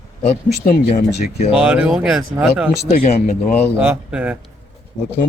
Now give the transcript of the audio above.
60 da mı gelmeyecek ya? Bari o gelsin. Hadi 60 da gelmedi vallahi. Ah be. Bakalım.